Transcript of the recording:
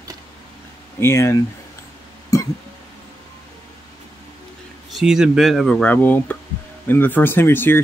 And she's a bit of a rebel. I mean, the first time you see her,